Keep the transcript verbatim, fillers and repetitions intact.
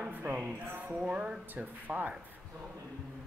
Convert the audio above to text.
From four to five.